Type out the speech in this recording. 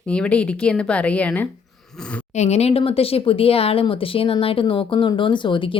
നീ ഇവിടെ ഇരിക്കുകയെന്ന് പറയുകയാണ്. എങ്ങനെയുണ്ട് മുത്തശ്ശി, പുതിയ ആൾ മുത്തശ്ശിയെ നന്നായിട്ട് നോക്കുന്നുണ്ടോ എന്ന് ചോദിക്കും.